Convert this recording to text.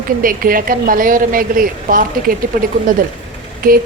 ന്റെ കിഴക്കൻ മലയോര മേഖലയിൽ പാർട്ടി കെട്ടിപ്പടുക്കുന്നതിൽ കെ.